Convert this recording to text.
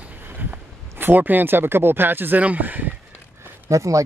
Floor pans have a couple of patches in them. Nothing like